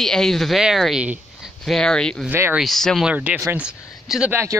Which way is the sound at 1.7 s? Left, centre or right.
Centre.